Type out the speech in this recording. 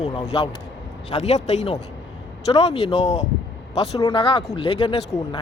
ပုံလောက်ရောက်နေပြီ။ရာသီကသိမ်းတော့မယ်ကျွန်တော်အမြင်တော့ဘာစီလိုနာကအခု Leganes ကိုနို